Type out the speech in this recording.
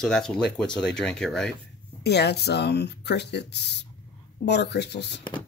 So that's liquid, so they drink it, right? Yeah, it's water crystals.